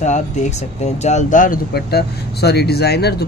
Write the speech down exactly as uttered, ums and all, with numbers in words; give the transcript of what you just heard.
आप देख सकते हैं। जालदार दुपट्टा, सॉरी डिज़ाइनर।